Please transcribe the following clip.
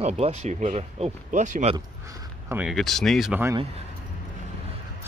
Oh, bless you, whoever. Oh, bless you, madam. Having a good sneeze behind me.